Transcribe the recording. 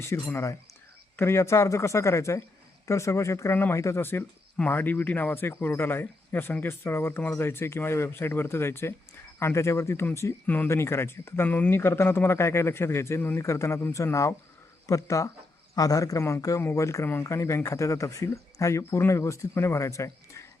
फायदेशीर होणार आहे. तर याचा अर्ज कसा करायचा आहे? तर सर्व शेतकऱ्यांना माहीतच असेल, महाडीबीटी नावाचं एक पोर्टल आहे. या संकेतस्थळावर तुम्हाला जायचं आहे किंवा या वेबसाईटवरती जायचं आहे आणि त्याच्यावरती तुमची नोंदणी करायची आहे. तर नोंदणी करताना तुम्हाला काय काय लक्षात घ्यायचं आहे? नोंदणी करताना तुमचं नाव, पत्ता, आधार क्रमांक, मोबाईल क्रमांक आणि बँक खात्याचा तपशील हा पूर्ण व्यवस्थितपणे भरायचा आहे.